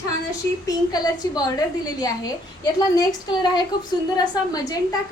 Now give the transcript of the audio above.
छान अशी पिंक कलरची बॉर्डर दिलेली आहे. यातला नेक्स्ट कलर आहे खूप सुंदर असा मजेंटा.